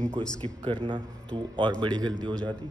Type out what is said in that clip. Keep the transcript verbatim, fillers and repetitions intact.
को स्किप करना तो और बड़ी गलती हो जाती।